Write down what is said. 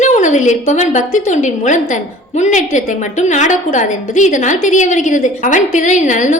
உணவில் இருப்பவன் பக்தி தொண்டின் மூலம் தன் முன்னேற்றத்தை மட்டும் நாடக்கூடாது என்பது இதனால் தெரிய வருகிறது. அவன் பிறரின் நலனுக்காக.